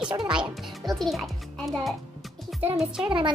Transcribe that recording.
He's shorter than I am, little teeny guy. And he stood on this chair that I'm on.